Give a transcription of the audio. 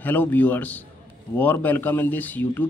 Hello viewers, warm welcome in this YouTube.